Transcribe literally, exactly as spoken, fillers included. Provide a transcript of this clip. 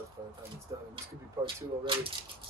By the time it's done, and this could be part two already.